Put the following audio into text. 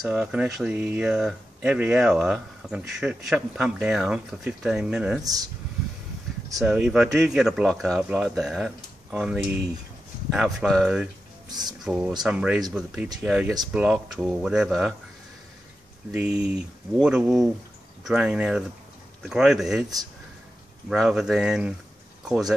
So I can actually, every hour, I can shut the pump down for 15 minutes. So if I do get a block up like that on the outflow for some reason, where the PTO gets blocked or whatever, the water will drain out of the Growbeds rather than cause that